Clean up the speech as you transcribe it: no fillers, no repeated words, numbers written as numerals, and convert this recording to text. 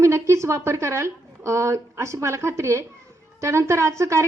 नक्कीच वापर कराल अशी मला खात्री आहे. त्यानंतर आजचं कार्य.